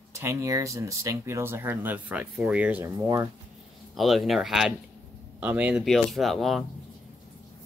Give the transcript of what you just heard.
10 years, and the stink beetles I heard live for like 4 years or more. Although I've never had any of the beetles for that long.